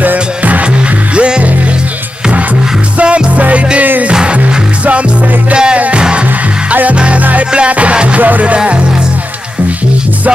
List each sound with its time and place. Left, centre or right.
0.0 s music: right
1.1 s music: right
3.0 s music: right
4.1 s music: right
4.4 s music: right
5.5 s music: right
6.7 s music: right
8.2 s music: right